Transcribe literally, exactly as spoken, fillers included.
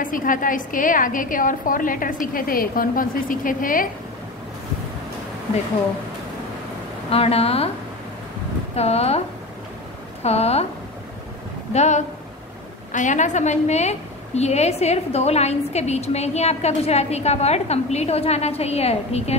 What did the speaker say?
सीखा था इसके आगे के और फोर लेटर सीखे थे। कौन कौन से सीखे थे? देखो, अण, त, थ, द। आया ना समझ में? ये सिर्फ दो लाइंस के बीच में ही आपका गुजराती का वर्ड कंप्लीट हो जाना चाहिए, ठीक है।